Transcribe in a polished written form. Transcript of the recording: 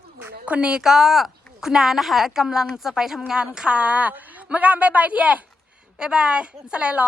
คนนี้ก็คุณนานะคะกำลังจะไปทำงานค่ะเมื่อการ bye bye เทีย bye bye สไลด์รอ